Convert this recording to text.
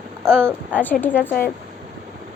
ও আচ্ছা, ঠিক আছে।